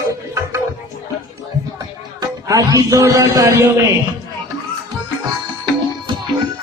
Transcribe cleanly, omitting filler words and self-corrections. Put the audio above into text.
आपकी जोरदार तालियों में।